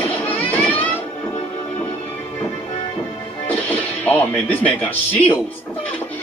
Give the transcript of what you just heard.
Oh man, this man got shields.